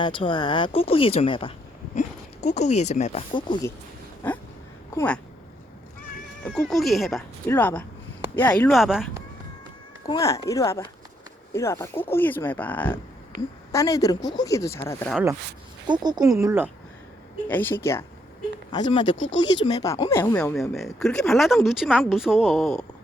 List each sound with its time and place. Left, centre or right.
0.0 s speech: left
4.2 s speech: centre
6.4 s speech: centre
10.1 s speech: centre
15.1 s speech: centre
17.5 s speech: centre
18.9 s speech: left
19.1 s speech: left
19.6 s speech: centre